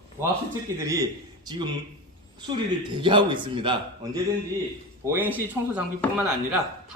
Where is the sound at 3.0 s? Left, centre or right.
Centre.